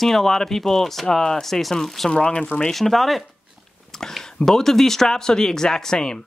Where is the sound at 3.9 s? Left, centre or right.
Centre.